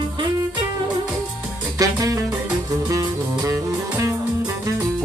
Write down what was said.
(no speech)